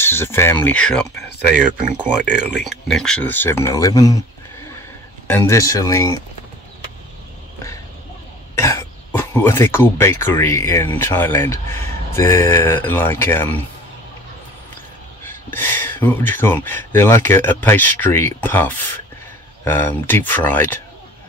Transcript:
This is a family shop. They open quite early, next to the 7-Eleven. And they're selling what they call bakery in Thailand. They're like, what would you call them? They're like a pastry puff, deep fried.